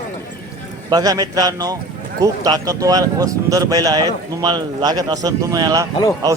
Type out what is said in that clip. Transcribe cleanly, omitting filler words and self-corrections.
बघा मित्रांनो, खूप ताकदवार व सुंदर बैल आहेत. तुम्हाला लागत असेल तुम्हाला.